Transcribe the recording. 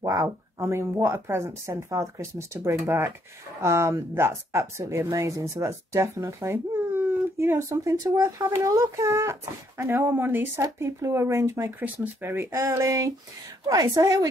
Wow. I mean, what a present to send Father Christmas to bring back. That's absolutely amazing. So that's definitely, you know, something to worth having a look at. I know I'm one of these sad people who arrange my Christmas very early. Right, so here we